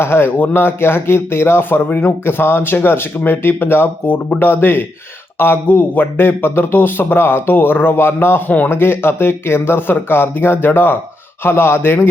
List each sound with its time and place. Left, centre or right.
0.0 s speech: left
0.3 s speech: left
2.2 s speech: left
5.6 s speech: left
8.4 s speech: left
8.7 s speech: left